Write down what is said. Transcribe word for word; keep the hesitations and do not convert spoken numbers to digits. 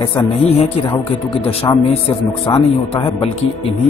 ऐसा नहीं है कि राहु केतु की दशा में सिर्फ नुकसान ही होता है, बल्कि इन्हीं।